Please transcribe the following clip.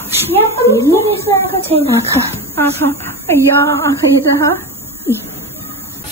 यहाँ पनि आँखा छैन। आँखा आँखा, आँखा यता।